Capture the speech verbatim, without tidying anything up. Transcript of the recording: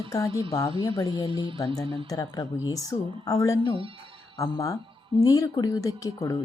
ಕ್ಕಾಗಿ ಬಾವಿಯ ಬಳಿಯಲ್ಲಿ ಬಂದ ನಂತರ ಪ್ರಭು ಯೇಸು ಅವಳನ್ನು, "ಅಮ್ಮ, ನೀರು ಕುಡಿಯುವುದಕ್ಕೆ ಕೊಡು."